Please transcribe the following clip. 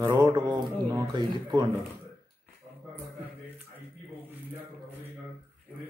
പുറകോട്ട് പോകും നോക്കാം, ഇരിപ്പ് കണ്ടോ.